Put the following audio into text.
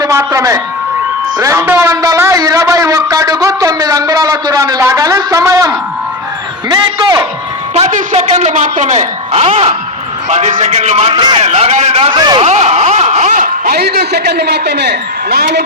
మాత్రమే. 221 అడుగు 9 అంగుళాల దూరాన్ని లాగాలి. సమయం మీకు 10 సెకండ్లు మాత్రమే. 10 సెకండ్లు మాత్రమే లాగాలి దాసు. 5 సెకండ్లు మాత్రమే. 4.